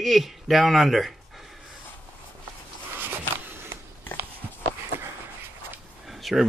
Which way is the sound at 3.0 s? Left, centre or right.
Right.